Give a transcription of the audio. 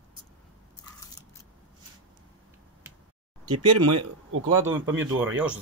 Теперь мы укладываем помидоры. Я уже